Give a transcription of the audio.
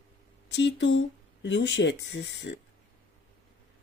基督流血之死。